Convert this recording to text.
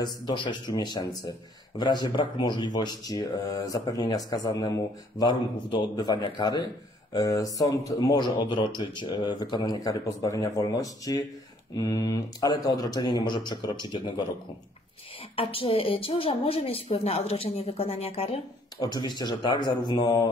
Do 6 miesięcy. W razie braku możliwości zapewnienia skazanemu warunków do odbywania kary, sąd może odroczyć wykonanie kary pozbawienia wolności, ale to odroczenie nie może przekroczyć jednego roku. A czy ciąża może mieć wpływ na odroczenie wykonania kary? Oczywiście, że tak. Zarówno